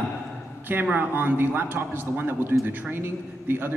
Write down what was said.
Camera on the laptop is the one that will do the training. The other